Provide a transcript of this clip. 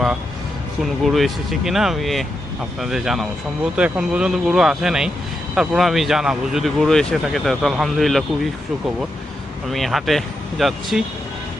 বা কোনো গরু এসেছে কিনা আমি আপনাদের জানাবো। সম্ভবত এখন পর্যন্ত গরু আসে নাই, তারপর আমি জানাবো। যদি গরু এসে থাকে তাহলে তো আলহামদুলিল্লাহ খুবই সুখবর। আমি হাটে যাচ্ছি।